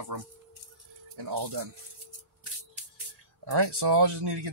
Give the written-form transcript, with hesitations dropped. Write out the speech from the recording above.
Them and all done. Alright, so I just need to get